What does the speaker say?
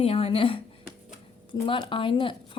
Yani. Bunlar aynı.